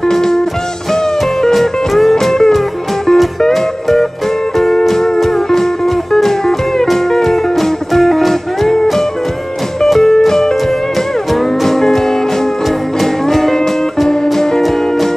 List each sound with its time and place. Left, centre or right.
0.1 s music: centre
1.5 s music: centre
2.1 s music: centre
6.1 s music: centre
9.8 s music: centre
11.6 s music: centre
13.0 s music: centre